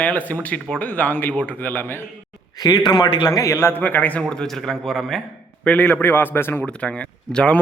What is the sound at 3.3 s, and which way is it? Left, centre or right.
Speech, left.